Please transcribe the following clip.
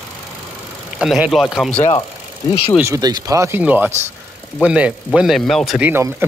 And the headlight comes out. The issue is with these parking lights, when they're melted in,